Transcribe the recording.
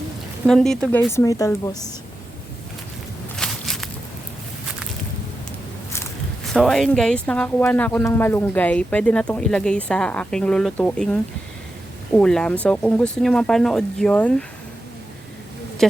Nandito guys, may talbos. So ayun guys, nakakuha na ako ng malunggay. Pwede na tong ilagay sa aking lulutuing ulam. So kung gusto nyo mapanood yon, just